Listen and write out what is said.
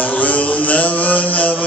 I will never, never.